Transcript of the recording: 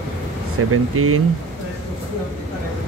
17.